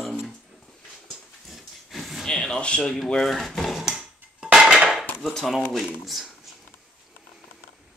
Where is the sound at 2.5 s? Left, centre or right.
Centre.